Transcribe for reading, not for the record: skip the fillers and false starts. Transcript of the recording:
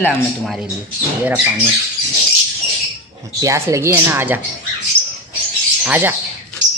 ला मैं तुम्हारे लिए, ये रहा पानी। प्यास लगी है ना, आजा आजा।